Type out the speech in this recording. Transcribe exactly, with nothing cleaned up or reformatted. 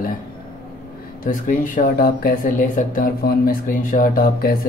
तो स्क्रीनशॉट आप कैसे ले सकते हैं और फ़ोन में स्क्रीनशॉट आप कैसे।